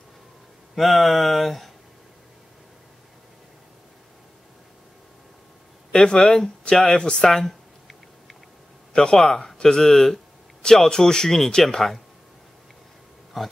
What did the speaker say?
那 Fn 加 F3 的话，就是叫出虚拟键盘啊。